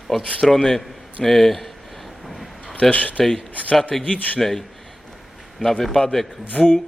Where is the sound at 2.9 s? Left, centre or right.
Left.